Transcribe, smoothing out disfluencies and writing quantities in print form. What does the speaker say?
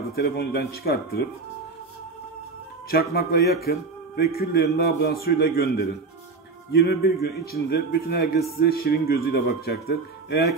Telefoncudan çıkarttırıp çakmakla yakın ve küllerini lavabodan suyla gönderin. 21 gün içinde bütün herkes size şirin gözüyle bakacaktır. Eğer